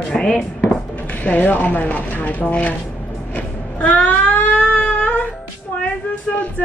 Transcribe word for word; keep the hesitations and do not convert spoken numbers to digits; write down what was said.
Right？死啦！我咪落太多咧。啊！Why is it so